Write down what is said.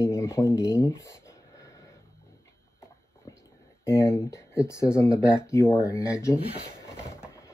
Endpoint Games. And it says on the back, you are a legend.